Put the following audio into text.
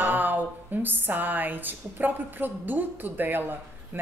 Um site, o próprio produto dela.